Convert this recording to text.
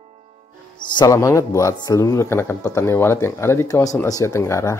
Salam hangat buat seluruh rekan-rekan petani walet yang ada di kawasan Asia Tenggara.